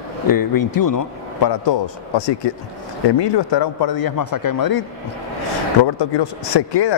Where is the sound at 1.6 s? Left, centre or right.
Left.